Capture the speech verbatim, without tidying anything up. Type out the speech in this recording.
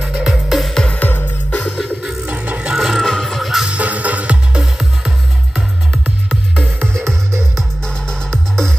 (no speech)